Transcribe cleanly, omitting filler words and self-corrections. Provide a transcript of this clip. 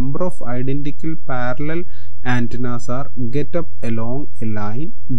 Number of identical parallel antennas are get up along a line.